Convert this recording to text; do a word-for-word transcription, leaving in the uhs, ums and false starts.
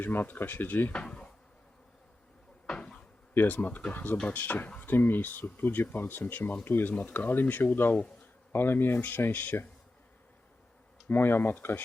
Matka siedzi. Jest matka, zobaczcie, w tym miejscu, tu gdzie palcem trzymam, tu jest matka, ale mi się udało, ale miałem szczęście. Moja matka.